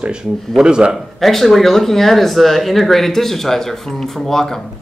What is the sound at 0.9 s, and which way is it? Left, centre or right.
Speech, centre.